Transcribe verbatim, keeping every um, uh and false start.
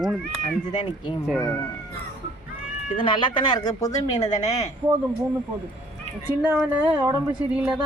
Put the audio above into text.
அஞ்சு தான் நிற்கும். இது நல்லா தானே இருக்கு, புது மீன் தானே. போதும், மூணு போதும். சின்னவனு உடம்பு சரியில்லை.